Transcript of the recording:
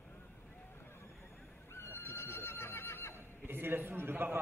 Et c'est la souche de Barbara.